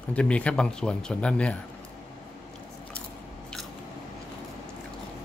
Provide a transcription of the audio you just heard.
มันจะมีแค่บางส่วนส่วนด้านเนี้ย